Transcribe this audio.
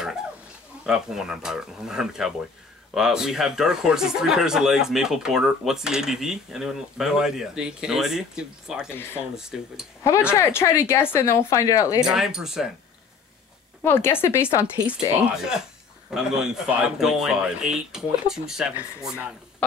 One-armed pirate, one-armed cowboy. We have Dark Horses, Three Pairs of Legs, Maple Porter. What's the ABV? Anyone found it? No idea. No idea? Fucking phone is stupid. How about try to guess and then we'll find it out later. 9%. Well, guess it based on tasting. 5. I'm going 5.5. I'm going 8.2749.